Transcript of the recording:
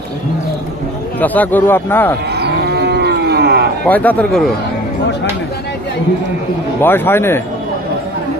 চাচা, গরু আপনার? কয় দাঁতের গরু? বয়স হয়নি।